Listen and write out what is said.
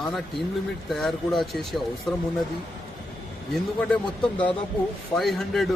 చాలా team limit తయారు కూడా చేసే అవసరం ఉన్నది. ఎందుకంటే మొత్తం దాదాపు 500.